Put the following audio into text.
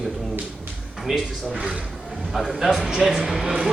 Эту музыку вместе со мной. А когда случается такое.